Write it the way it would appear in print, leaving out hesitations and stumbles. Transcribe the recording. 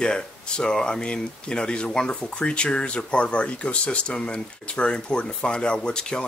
Yeah, so I mean, you know, these are wonderful creatures. They're part of our ecosystem, and it's very important to find out what's killing.